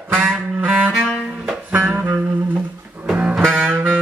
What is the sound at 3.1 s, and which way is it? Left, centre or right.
Music, centre.